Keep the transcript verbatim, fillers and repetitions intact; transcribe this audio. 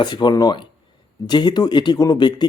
রাশিফল নয়, যেহেতু এটি কোনো ব্যক্তি।